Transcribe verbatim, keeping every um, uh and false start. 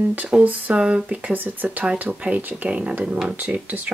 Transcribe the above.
And also because it's a title page, again, I didn't want to distract.